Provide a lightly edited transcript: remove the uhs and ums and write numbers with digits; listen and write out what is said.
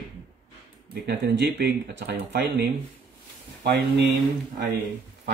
Click natin ang JPEG at saka yung file name. File name ay